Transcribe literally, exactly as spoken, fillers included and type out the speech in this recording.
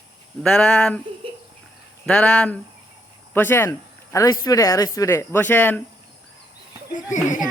দাঁড়ান, দাঁড়ান, বসেন। আরো স্পিডে, আরো স্পিডে বসেন।